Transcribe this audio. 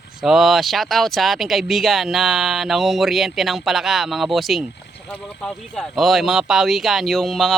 So, shout out sa ating kaibigan na nangunguryente ng palaka, mga bossing. Saka mga pawikan. Oh, yung mga pawikan, yung mga